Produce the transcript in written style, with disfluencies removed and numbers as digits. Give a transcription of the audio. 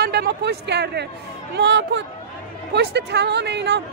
به ما پشت کرده. ما پشت تمام اینا.